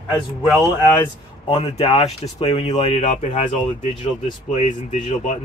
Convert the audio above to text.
As well as on the dash display, when you light it up, it has all the digital displays and digital buttons.